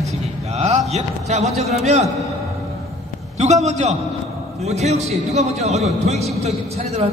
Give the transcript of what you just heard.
입니다. 예. 자, 먼저 그러면 누가 먼저? 태용 씨, 누가 먼저? 도영 씨부터 차례대로.